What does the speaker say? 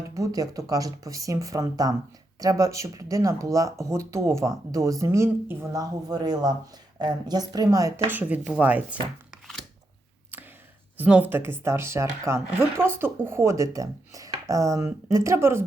Бути, як то кажуть, по всім фронтам. Треба, щоб людина була готова до змін, і вона говорила: "Я сприймаю те, що відбувається". Знов таки старший аркан. Ви просто уходите. Не треба.